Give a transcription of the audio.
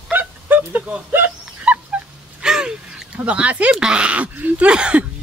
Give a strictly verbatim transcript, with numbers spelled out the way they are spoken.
Bili ko. Habang asim.